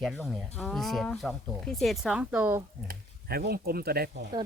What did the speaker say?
ขียนลงเนี่ย อ๋อ พิเศษสองตัว พิเศษสองตัว ให้วงกลมตัวใดพอ ตัว